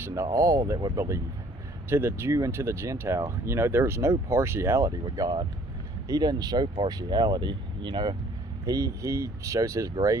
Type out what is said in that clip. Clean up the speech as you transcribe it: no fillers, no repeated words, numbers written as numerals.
To all that would believe, to the Jew and to the Gentile. You know, there's no partiality with God. He doesn't show partiality. You know, he shows his grace.